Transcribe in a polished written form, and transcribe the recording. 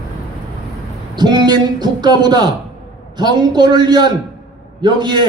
국민 국가보다 정권을 위한 여기에.